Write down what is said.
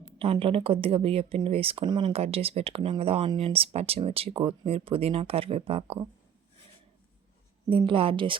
దాంట్లోనే కొద్దిగా బియ్యపిండి వేసుకొని మనం కట్ చేసి పెట్టుకున్నాం కదా ఆనియన్స్, పచ్చిమిర్చి, కొత్తిమీర, పుదీనా, కరివేపాకు దీంట్లో యాడ్ చేసుకొని.